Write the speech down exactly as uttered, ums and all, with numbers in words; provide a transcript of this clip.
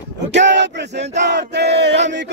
Quiero presentarte a mi.